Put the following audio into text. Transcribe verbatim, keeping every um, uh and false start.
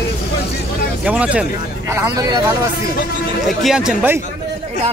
কেমন আছেন? আলহামদুলিল্লাহ ভালো আছি। কি আনছেন ভাই?